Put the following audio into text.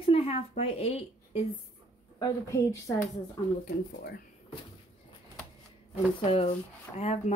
6.5 by 8 are the page sizes I'm looking for. And so I have